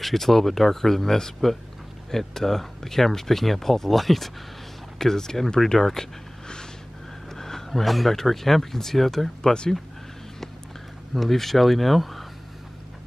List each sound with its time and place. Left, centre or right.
0.0 s speech: centre
5.8 s a sound: centre
7.3 s speech: centre
9.4 s speech: centre
11.1 s speech: centre